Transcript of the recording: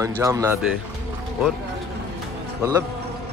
अंजाम ना दे। और मतलब।